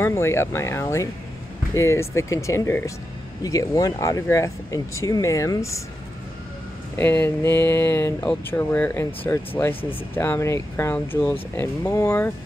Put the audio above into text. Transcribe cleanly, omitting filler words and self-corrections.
Normally up my alley is the Contenders. You get one autograph and two mems. And then ultra rare inserts, license to dominate, crown jewels, and more.